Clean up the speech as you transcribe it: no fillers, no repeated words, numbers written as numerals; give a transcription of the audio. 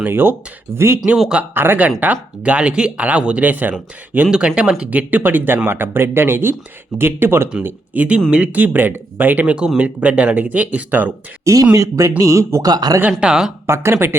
ఉన్నాయో వీటిని ఒక అరగంట గాలికి అలా వదిలేశాను. ఎందుకంటే మనకి గట్టి పడిద్ది అనమాట, బ్రెడ్ అనేది గట్టి పడుతుంది. ఇది మిల్కీ బ్రెడ్, బయట మీకు మిల్క్ బ్రెడ్ అని అడిగితే ఇస్తారు. ఈ మిల్క్ బ్రెడ్ని ఒక అరగంట పక్కన పెట్టే.